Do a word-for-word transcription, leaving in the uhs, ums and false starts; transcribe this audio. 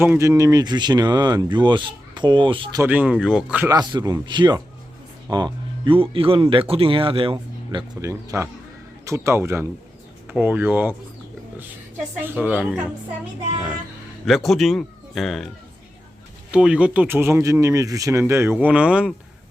조성진님이 주시는 your for studying your classroom here. 어, you 이건 recording 해야 돼요. Recording. 자, two thousand for your 조성진님 사장님. 감사합니다. Recording. 예. 또 이것도 조성진님이 주시는데 요거는.